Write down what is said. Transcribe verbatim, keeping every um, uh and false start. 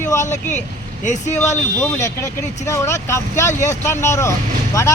వాళ్ళకి, ఎస్సీ వాళ్ళకి భూములు ఎక్కడెక్కడ ఇచ్చినా కూడా కబ్జాలు చేస్తున్నారు. బడా.